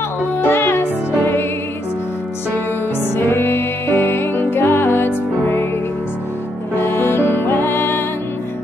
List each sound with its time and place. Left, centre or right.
0.4 s music: left
3.2 s music: left
6.8 s music: left